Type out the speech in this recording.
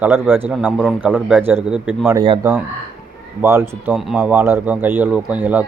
Colour பேட்சில் number 1 colour பேட்சாக இருக்குது. பின்மாடு ஏற்றம், வால் சுத்தம், வாலாக இருக்கும், கையால் ஊக்கம் எல்லாம்.